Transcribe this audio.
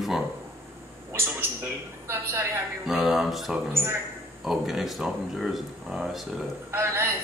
From? What's up with you, baby? What's up, shawty? Have you? No, I'm just talking to. Oh, gangsta. I'm from Jersey. All right, say that. Oh, nice.